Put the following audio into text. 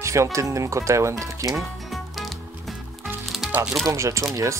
Świątynnym kotełem takim. A drugą rzeczą jest